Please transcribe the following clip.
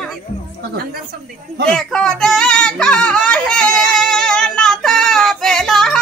देखो देखो हे नाथ बेला।